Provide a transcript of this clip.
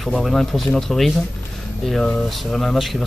Il faudra vraiment imposer notre rythme et c'est vraiment un match qui va